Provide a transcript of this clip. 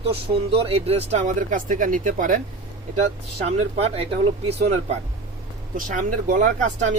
সুন্দর এই ড্রেসটা আমাদের কাছ থেকে নিতে পারেন। এটা সামনের পার্ট, এটা হলো পিছনের পার্ট। তো সামনের গলার কাজটা আমি